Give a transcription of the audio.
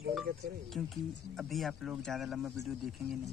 क्योंकि अभी आप लोग ज़्यादा लंबा वीडियो देखेंगे नहीं।